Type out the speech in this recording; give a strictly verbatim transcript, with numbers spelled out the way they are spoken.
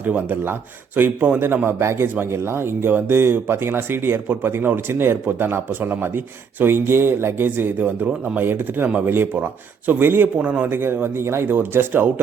வந்துடலாம். ஸோ இப்போ வந்து நம்ம பேக்கேஜ் வாங்கிடலாம். இங்கே வந்து பார்த்தீங்கன்னா சிடி ஏர்போர்ட் பார்த்தீங்கன்னா ஒரு சின்ன ஏர்போர்ட் தான், நான் அப்போ சொன்ன மாதிரி. ஸோ இங்கேயே லக்கேஜ் இது வந்துடும். நம்ம எடுத்துகிட்டு நம்ம வெளியே போகிறோம். ஸோ வெளியே போனோன்னு வந்து வந்தீங்கன்னா இது ஒரு ஜஸ்ட் அவுட்டர்.